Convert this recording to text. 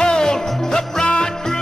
The bridegroom.